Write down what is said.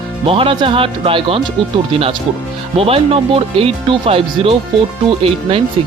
Maharajahat, Raiganj, Uttar Dinajpur. Mobile number 82504289 6।